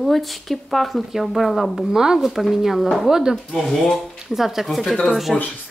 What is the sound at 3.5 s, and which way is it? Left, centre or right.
Speech, centre.